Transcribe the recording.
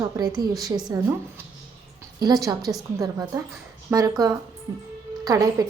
Chopper అయితే use చేశాను. ఇలా చాప్ చేసుకున్న తర్వాత మరొక కడాయి.